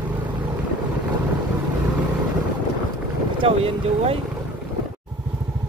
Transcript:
Chau Yên Dú ấy.